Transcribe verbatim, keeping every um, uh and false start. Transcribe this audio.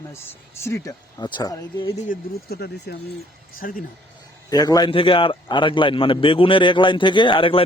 সিঁড়িটা। আচ্ছা। আর এই যে এইদিকে দূরত্বটা দিছি আমি সাড়ে তিন হাত। এক লাইন থেকে আর আরেক লাইন, মানে বেগুনের এক লাইন থেকে আরেক লাইন।